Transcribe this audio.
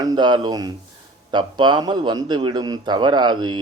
வாழ்ந்தாலும் தப்பாமல் வந்துவிடும் தவறாது.